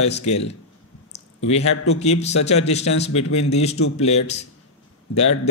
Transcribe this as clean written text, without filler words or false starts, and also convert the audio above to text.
Scale. We have to keep such a distance between these two plates that